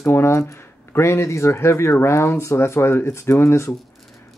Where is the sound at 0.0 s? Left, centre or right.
Left.